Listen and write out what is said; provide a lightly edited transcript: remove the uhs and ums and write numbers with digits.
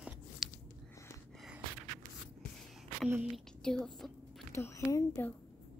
I'm gonna make do a flip with no hand though.